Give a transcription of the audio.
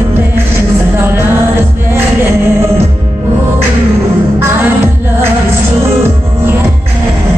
Patience and our love is splendid. Ooh, I love is true. Yeah.